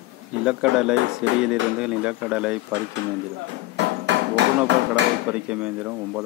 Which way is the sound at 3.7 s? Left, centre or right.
Right.